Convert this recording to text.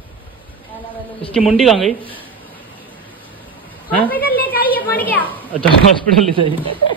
इसकी मुंडी कहाँ गई? हॉस्पिटल ले जाइए, बन गया। अच्छा हॉस्पिटल ले जाइए।